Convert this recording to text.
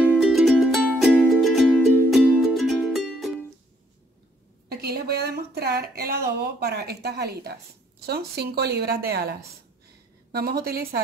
Aquí les voy a demostrar el adobo para estas alitas. Son 5 libras de alas. Vamos a utilizar